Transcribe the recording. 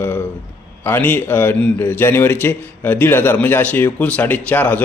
आणि जानेवारीचे 1,500, म्हणजे असे एकूण 4,500.